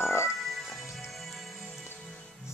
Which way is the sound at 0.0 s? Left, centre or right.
Left.